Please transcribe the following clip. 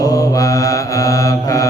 vā